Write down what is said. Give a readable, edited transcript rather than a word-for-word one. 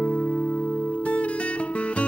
(no speech)